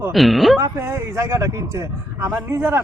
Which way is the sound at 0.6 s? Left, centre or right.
Right.